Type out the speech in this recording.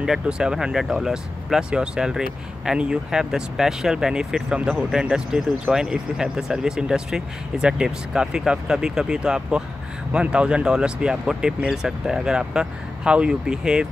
To $700 plus your salary, and you have the special benefit from the hotel industry to join if you have the service industry is a tips. काफ़ी कभी कभी तो आपको $1000 भी आपको tip मिल सकता है अगर आपका how you behave.